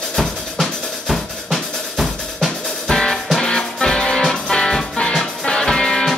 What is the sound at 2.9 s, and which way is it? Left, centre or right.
Music, centre.